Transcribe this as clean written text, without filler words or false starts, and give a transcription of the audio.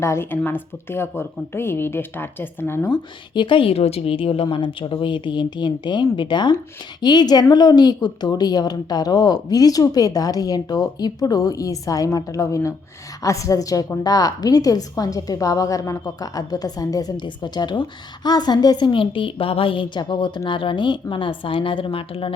ఉండాలి అని మనస్ఫూర్తిగా కోరుకుంటూ ఈ వీడియో స్టార్ట్ చేస్తున్నాను. ఇక ఈరోజు వీడియోలో మనం చూడబోయేది ఏంటి అంటే, బిడ్డ, ఈ జన్మలో నీకు తోడు ఎవరుంటారో, విధి చూపే దారి ఏంటో ఇప్పుడు ఈ సాయి మాటలో విను. అశ్రద్ధ చేయకుండా విని తెలుసుకో అని చెప్పి బాబాగారు మనకు ఒక అద్భుత సందేశం తీసుకొచ్చారు. ఆ సందేశం ఏంటి, బాబా ఏం చెప్పబోతున్నారు అని మన సాయినాథుడి మాటల్లోనే.